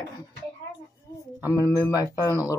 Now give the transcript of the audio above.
It hasn't moved. I'm going to move my phone a little.